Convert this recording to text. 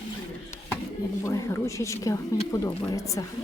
Якби ручечки мені подобаються.